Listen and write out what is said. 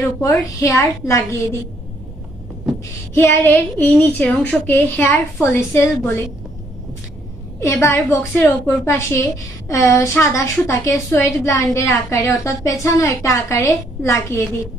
উপর হেয়ার লাগিয়ে দিই। হেয়ারের এই নিচের অংশকে হেয়ার ফলিসেল বলে। এবার বক্সের ওপর পাশে সাদা সুতাকে সোয়েট গ্ল্যান্ডের আকারে অর্থাৎ পেছানো একটা আকারে লাগিয়ে দিই।